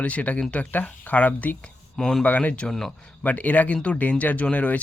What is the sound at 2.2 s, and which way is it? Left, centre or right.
Speech, left.